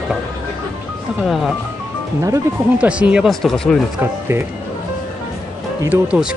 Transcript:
か。だからなるべく本当は深夜バスとかそういうの使って移動と。